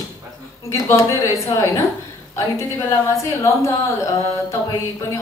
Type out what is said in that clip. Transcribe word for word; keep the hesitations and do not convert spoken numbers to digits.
गीत बन्दै रहेछ होइन। अनि त्यति बेलामा चाहिँ ल नि त तपाईँ पनि।